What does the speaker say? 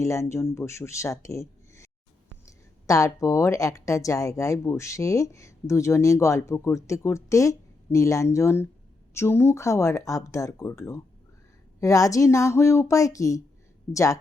নীলাঞ্জন বসুর সাথে। তারপর একটা জায়গায় বসে দুজনে গল্প করতে করতে নীলাঞ্জন চুমু খাওয়ার আবদার করল। রাজি না হয়ে উপায় কি? যা।